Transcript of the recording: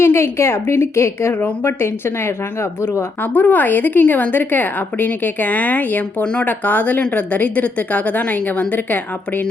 எங்க இங்க அப்படின்னு கேட்க ரொம்ப டென்ஷன் ஆயிடுறாங்க அபூர்வா. அபூர்வா எதுக்கு இங்க வந்திருக்க அப்படின்னு கேட்க, என் பொண்ணோட காதலுன்ற தரித்திரத்துக்காக தான் நான் இங்க வந்திருக்கேன் அப்படின்னு.